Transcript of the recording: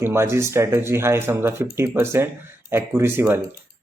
माझी स्ट्रॅटजी आहे समजा 50% ॲक्युरेसीवाली.